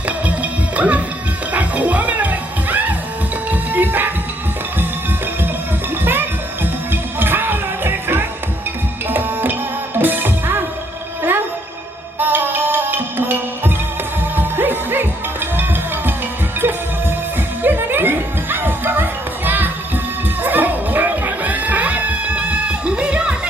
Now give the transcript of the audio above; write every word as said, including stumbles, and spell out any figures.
ตัดหัวไปเลย อีแป๊ก อีแป๊ก เข้าเลยเพคะ อ้าวไปแล้ว เฮ้ยเฮ้ย อยู่ตรงนี้นะอ้าวเข้ามา โอ้โหไปเพคะ มึงไม่รอด